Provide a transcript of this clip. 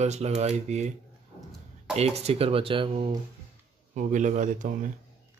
लगा ही दिए, एक स्टिकर बचा है, वो भी लगा देता हूँ मैं।